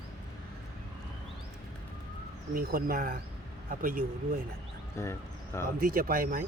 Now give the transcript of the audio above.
มีคนมาเอาไปอยู่ด้วยนะ พร้อมที่จะไปไหม?